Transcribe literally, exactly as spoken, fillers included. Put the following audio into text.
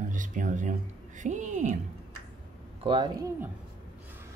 Uns espinhozinhos fino, clarinho.